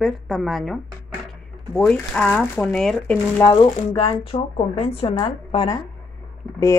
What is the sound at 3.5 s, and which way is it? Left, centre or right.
Speech, left.